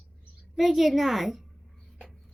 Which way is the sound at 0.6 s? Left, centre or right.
Centre.